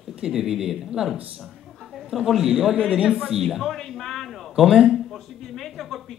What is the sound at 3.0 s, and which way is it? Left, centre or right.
Speech, centre.